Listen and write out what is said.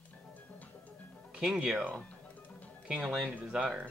Kingyo. King of Land of Desire.